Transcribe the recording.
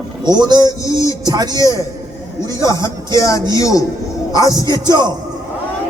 오늘 이 자리에 우리가 함께한 이유 아시겠죠?